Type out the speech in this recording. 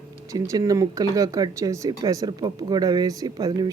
చిన్న చిన్న ముక్కలుగా కట్ చేసి పెసరపప్పు కూడా వేసి 10 నిమిషాలు.